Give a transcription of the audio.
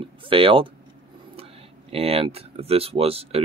Failed, and this was